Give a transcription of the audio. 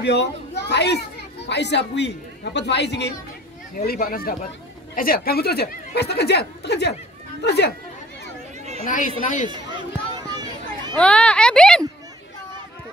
Yo, Faiz, Faiz siap kuwi. Dapat Faiz iki. Heli Baknas dapat. Eh Jel, ganggu terus Jel. Wes tekan Jel, tekan Jel. Terus Jel. Tenang Is, tenang Is. Wah, ayo Bin.